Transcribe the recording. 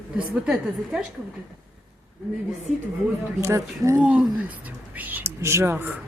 То есть вот эта затяжка, вот эта, она висит в воздухе полностью вообще. Жах.